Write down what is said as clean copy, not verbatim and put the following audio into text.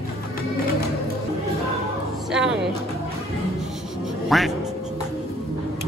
쌍.